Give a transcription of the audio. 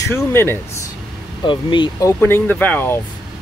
2 minutes of me opening the valve.